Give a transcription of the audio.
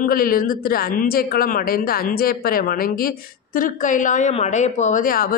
இருந்து திரு அஞ்சைக்களம் அடைந்து அஞ்சையப்பரை வணங்கி திருக்கைலாயம் அடையப் போவதை அவர்.